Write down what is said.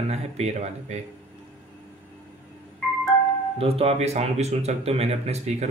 करना है पेयर वाले पे। दोस्तों आप ये साउंड भी सुन सकते हो, मैंने अपने स्पीकर।